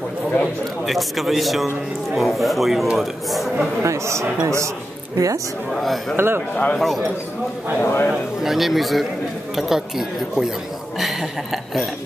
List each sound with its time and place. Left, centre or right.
0.8 s a man's voice: centre
3.8 s speech: right
5.1 s a woman's voice: right
5.7 s a man's voice: centre
6.1 s a man's voice: right
6.5 s speech: left
6.8 s a man's voice: centre
7.8 s speech: left
8.1 s a man's voice: centre